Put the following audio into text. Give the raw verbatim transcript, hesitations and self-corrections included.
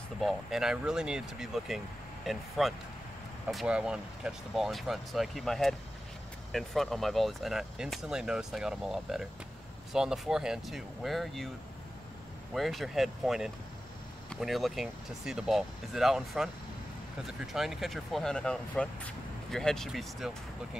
The ball, and I really needed to be looking in front of where I wanted to catch the ball in front. So I keep my head in front on my volleys, and I instantly noticed I got them a lot better. So on the forehand too, where are you, where's your head pointed when you're looking to see the ball? Is it out in front? Because if you're trying to catch your forehand out in front, your head should be still looking.